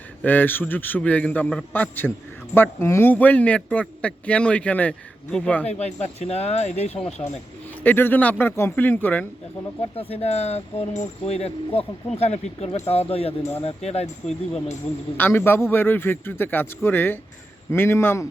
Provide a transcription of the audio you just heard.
সুযোগ সুবিধা কিন্তু আপনারা পাচ্ছেন। বাট মোবাইল নেটওয়ার্কটা কেন এখানে ফুফা? নেটওয়ার্কটাই পাচ্ছি না, এটাই সমস্যা অনেক। এটার জন্য আপনারা কমপ্লেন করেন? এখনো করতেছি না, কর্ম কইরা কখন কোনখানে ফিট করবে তাও দইয়া দিন, মানে টেরাই কই দিব আমি বুঝি। আমি বাবু ভাইয়ের ওই ফ্যাক্টরিতে কাজ করে মিনিমাম।